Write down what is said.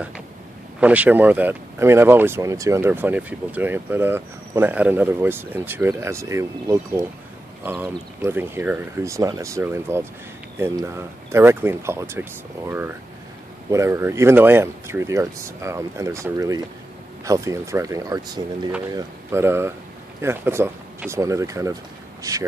Want to share more of that. I mean, I've always wanted to, and there are plenty of people doing it, but I want to add another voice into it as a local living here who's not necessarily involved in directly in politics or whatever, even though I am through the arts, and there's a really healthy and thriving art scene in the area. But yeah, that's all. Just wanted to kind of share.